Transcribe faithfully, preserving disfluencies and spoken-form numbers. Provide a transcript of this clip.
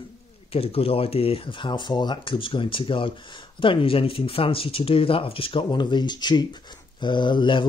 Get a good idea of how far that club's going to go. I don't use anything fancy to do that. I've just got one of these cheap uh, level.